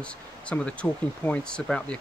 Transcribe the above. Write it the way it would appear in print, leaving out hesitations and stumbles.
Some of the talking points about the